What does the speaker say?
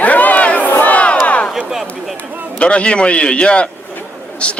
Дорогі мої, я